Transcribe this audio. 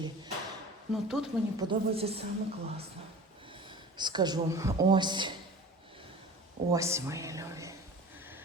Ну, тут мені подобається саме класно. Скажу, ось. Ось, мої любі.